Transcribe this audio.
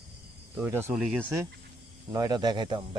তো ওইটা চলে গেছে, নয়টা দেখাইতাম।